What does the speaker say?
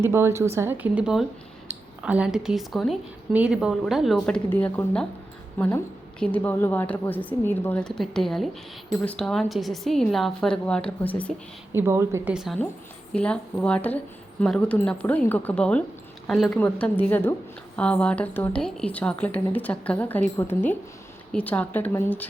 Bowl చూసారా, కింది bowl అలాంటి తీసుకొని మీది బౌల్ కూడా లోపలికి దిగకుండా మనం కింది బౌల్లో వాటర్ పోసేసి మీది బౌల్ అయితే పెట్టేయాలి. ఇప్పుడు స్టవ్ ఆన్ చేసేసి ఇలా హాఫ్ వరకు వాటర్ పోసేసి ఈ బౌల్ పెట్టేశాను. ఇలా వాటర్ మరుగుతున్నప్పుడు ఇంకొక బౌల్ అందులోకి మొత్తం దిగదు. ఆ వాటర్ తోటే ఈ చాక్లెట్ అనేది చక్కగా కరిగిపోతుంది. ఈ చాక్లెట్ మంచి.